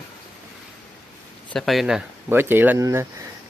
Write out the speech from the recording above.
Sapphire nè, bữa chị lên.